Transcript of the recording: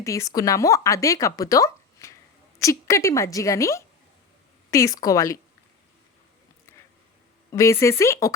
తీసుకున్నామో అదే కప్పుతో చిక్కటి మజ్జిగని తీసుకోవాలి. వేసేసి ఒక